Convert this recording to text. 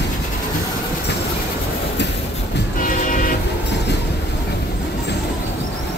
(no speech)